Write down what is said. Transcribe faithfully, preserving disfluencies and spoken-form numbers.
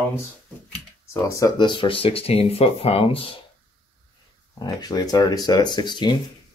So I'll set this for sixteen foot-pounds. Actually, it's already set at sixteen.